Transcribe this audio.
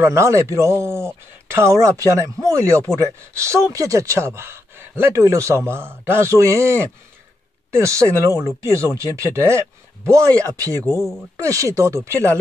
နားလည်ပြီးတော့ ထာဝရဘုရား၌မွေ့လျော်ဖို့အတွက် ဆုံးဖြတ်ချက်ချပါ။ လက်တွေ့လုပ်ဆောင်ပါ။ ဒါဆိုရင် သင်စိတ်နှလုံးအလိုပြည့်စုံခြင်းဖြစ်တဲ့ ဘဝရဲ့အဖြေကို တွေ့ရှိသောသူဖြစ်လာ။